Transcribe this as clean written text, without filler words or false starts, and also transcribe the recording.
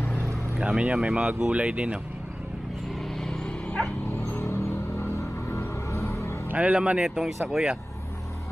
Dami niya, may mga gulay din oh. Ano laman nitong isa, kuya?